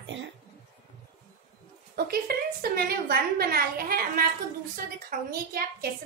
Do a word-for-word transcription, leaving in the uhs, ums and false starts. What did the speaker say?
हैं। Okay friends, तो मैंने वन बना लिया है। अब मैं आपको दूसरा दिखाऊंगी कि आप कैसे।